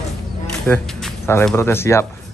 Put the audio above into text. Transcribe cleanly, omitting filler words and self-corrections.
Salebrotnya siap.